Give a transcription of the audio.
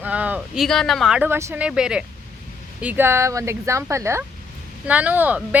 ಈಗ ನಮ್ಮ ಆಡು ಭಾಷೆನೇ ಬೇರೆ. ಈಗ ಒಂದು ಎಕ್ಸಾಂಪಲ್ ನಾನು.